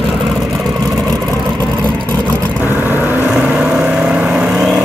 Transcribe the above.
(no speech)